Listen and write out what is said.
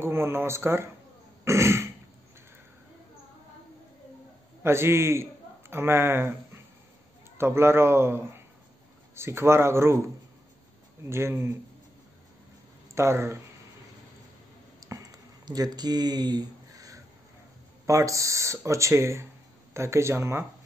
ମୋର ନମସ୍କାର। ଆଜି ଆମେ ତବଲାର ଶିଖବାର୍ ଆଗରୁ ଯେନ୍ ତାର୍ ଯେତ୍କି ପାର୍ଟସ୍ ଅଛେ ତାକେ ଜାନ୍ମା।